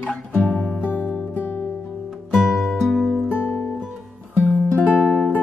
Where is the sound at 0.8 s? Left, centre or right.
Left.